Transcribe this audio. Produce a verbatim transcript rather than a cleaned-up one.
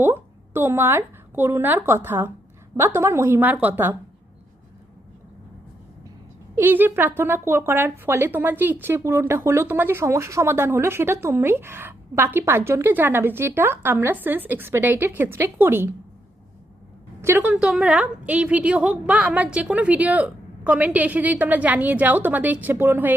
তোমার করুণার কথা বা তোমার মহিমার কথা। এই যে প্রার্থনা করার ফলে তোমার যে ইচ্ছে পূরণটা হলো, তোমার যে সমস্যা সমাধান হলো, সেটা তুমি বাকি পাঁচজনকে জানাবে, যেটা আমরা সেন্স এক্সপেডাইটের ক্ষেত্রে করি। যেরকম তোমরা এই ভিডিও হোক বা আমার যে কোনো ভিডিও কমেন্টে এসে যদি তোমরা জানিয়ে যাও তোমাদের ইচ্ছে পূরণ হয়ে।